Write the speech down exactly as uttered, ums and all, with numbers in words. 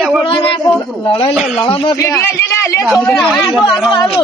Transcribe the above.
ફોડવા નાખો. લડાઈ લે, લડા મત લે. લે, લે, લે, છોકરા, આલો, આલો, આલો.